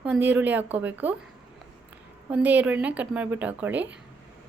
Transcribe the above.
ಒಂದು ಈರುಳ್ಳಿ ಹಾಕ್ಕೋಬೇಕು. ಒಂದೇ ಈರುಳ್ಳಿನ ಕಟ್ ಮಾಡಿಬಿಟ್ಟು ಹಾಕ್ಕೊಳ್ಳಿ.